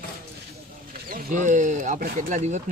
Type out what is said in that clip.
જે આપણે કેટલા દિવસના?